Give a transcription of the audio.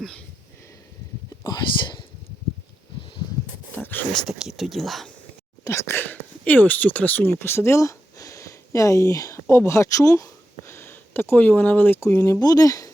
Ось. Так, що ось такі то діла. Так, і ось цю красуню посадила. Я її обгачу. Такою вона великою не буде.